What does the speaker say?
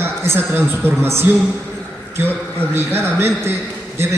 Esa transformación que obligadamente debe.